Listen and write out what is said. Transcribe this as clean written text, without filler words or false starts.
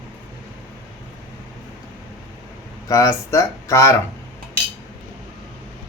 కాస్త కారం.